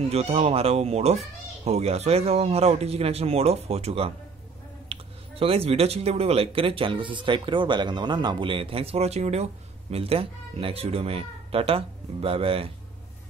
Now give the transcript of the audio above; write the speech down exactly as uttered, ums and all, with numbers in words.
जो था वो हमारा वो मोड ऑफ हो गया। सो गाइस अब हमारा O T G connection mode off हो चुका। So guys video अच्छी लगी वीडियो को लाइक करें, चैनल को सब्सक्राइब करें और बेल आइकन दबाना ना भूलें। Thanks for watching video, मिलते हैं नेक्स्ट वीडियो में। Tata bye bye.